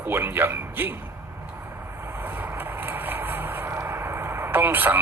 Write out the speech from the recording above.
ควรอย่างยิ่ง ต้องสัง